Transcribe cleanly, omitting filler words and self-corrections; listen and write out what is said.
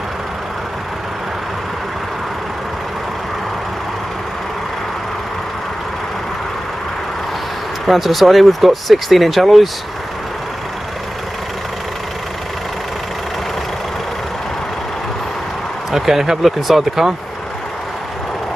Round to the side here we've got 16-inch alloys. Okay, have a look inside the car.